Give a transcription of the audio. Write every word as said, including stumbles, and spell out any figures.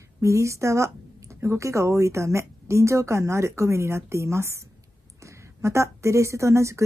右下は動きが多いため臨場感のある語尾になっています。また、デレステと同じく。